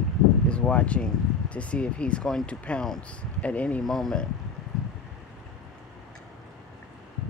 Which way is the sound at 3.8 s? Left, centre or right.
Centre.